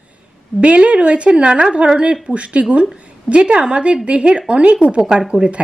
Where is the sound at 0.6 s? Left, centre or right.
Right.